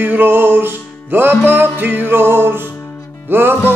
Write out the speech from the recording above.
Rose, the bawty rose, the.